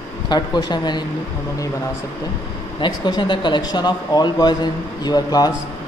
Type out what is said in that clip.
Third question में हम लोग नहीं बना सकते। Next question, the collection of all boys in your class.